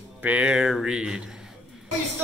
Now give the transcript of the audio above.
Buried.